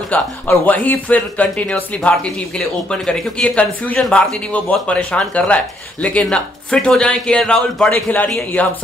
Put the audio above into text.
का, और वही फिर कंटिन्यूअसली भारतीय टीम के लिए ओपन करे, क्योंकि ये कंफ्यूजन भारतीय टीम को बहुत परेशान कर रहा है। लेकिन फिट हो जाएं केएल राहुल, बड़े खिलाड़ी हैं, ये हम।